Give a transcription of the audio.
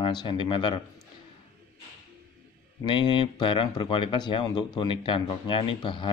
cm. Ini barang berkualitas ya untuk tunik dan roknya. Ini bahan